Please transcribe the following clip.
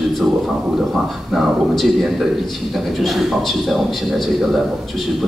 自我防护的话，那我们这边的疫情大概就是保持在我们现在这个 level，就是不。